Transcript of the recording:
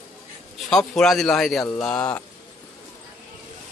সব ফোড়া দিল, হাই রে আল্লাহ।